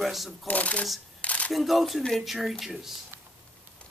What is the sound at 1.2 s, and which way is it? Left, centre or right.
Camera, left.